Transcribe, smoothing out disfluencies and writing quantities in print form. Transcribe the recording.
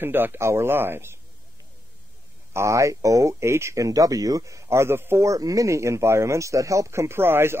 Conduct our lives. I, O, H, and W are the four mini-environments that help comprise